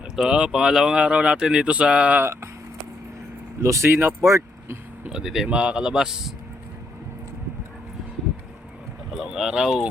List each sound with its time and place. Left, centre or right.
0.2 s speech: centre
2.2 s speech: right
3.6 s speech: right
5.0 s speech: centre
9.1 s speech: centre